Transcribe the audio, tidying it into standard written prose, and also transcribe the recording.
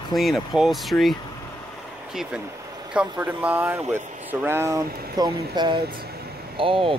Clean upholstery, keeping comfort in mind with surround coaming pads, all